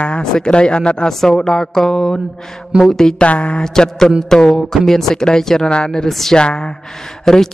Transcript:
សេចក្តីអាណិតអាសូរដល់កូន មុទិតា ចិត្តទន់ទោ គ្មានសេចក្តីចរណានិរិស្យាឬ។